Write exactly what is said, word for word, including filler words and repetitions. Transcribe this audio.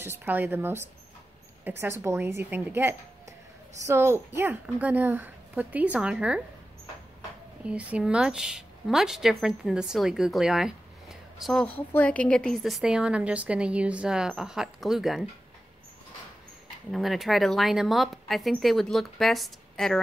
Is probably the most accessible and easy thing to get. So yeah, I'm gonna put these on her. You see, much, much different than the silly googly eye. So hopefully I can get these to stay on. I'm just gonna use a, a hot glue gun. And I'm gonna try to line them up. I think they would look best at